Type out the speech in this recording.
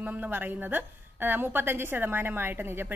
എന്ന് പറയുന്നത് 35% നിജപ്പെടുത്തി.